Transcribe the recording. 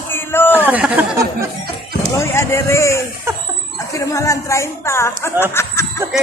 Kilo. Roy Adere. Ang kinamahalan 30. Okay.